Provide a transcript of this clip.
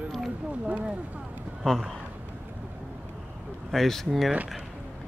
ആ ഐസ് ഇങ്ങനെ.